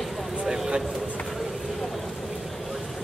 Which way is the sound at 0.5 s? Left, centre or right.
Centre.